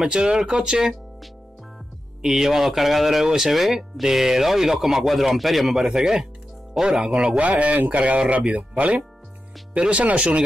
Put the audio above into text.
Mechero del coche y lleva dos cargadores USB de 2 y 2,4 amperios, me parece que es hora, con lo cual es un cargador rápido, ¿vale? Pero esa no es su única.